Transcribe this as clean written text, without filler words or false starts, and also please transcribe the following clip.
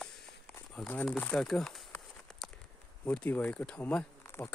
भगवान बुद्धको मूर्ति भएको ठाउँमा।